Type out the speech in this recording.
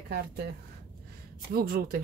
Karty dwóch żółtych.